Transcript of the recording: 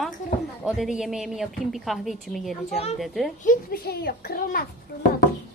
Kırılmaz. O dedi yemeğimi yapayım, bir kahve içimi geleceğim dedi. Hiçbir şey yok. Kırılmaz. Kırılmaz.